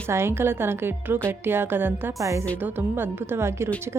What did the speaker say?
ಸಾಯಂಕಾಲ ತನಕ ಇಟ್ಟರು ಗಟ್ಟಿಯಾಗದಂಥ ಪಾಯಸ ಇದು. ತುಂಬ ಅದ್ಭುತವಾಗಿ ರುಚಿಕರ.